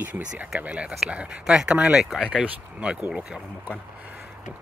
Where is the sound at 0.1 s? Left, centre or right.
Centre.